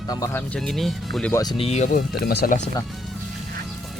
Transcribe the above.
Tambahan macam gini boleh buat sendiri apa, tak ada masalah, senang.